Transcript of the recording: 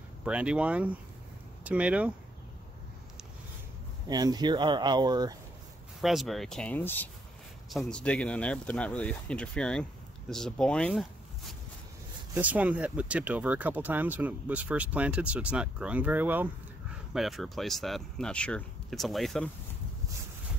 Brandywine tomato. And here are our raspberry canes. Something's digging in there, but they're not really interfering. This is a Boyne. This one that tipped over a couple times when it was first planted, so it's not growing very well. Might have to replace that. Not sure. It's a Latham.